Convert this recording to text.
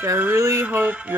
I really hope